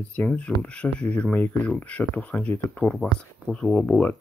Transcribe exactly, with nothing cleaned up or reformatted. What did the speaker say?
Етсеңіз, жұлдызша жүз жиырма екі жұлдызша тоқсан жеті тор басып қосуға болады.